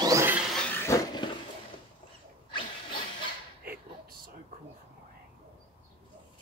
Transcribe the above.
It looked so cool from my angle.